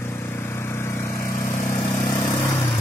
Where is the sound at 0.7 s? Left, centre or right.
Left.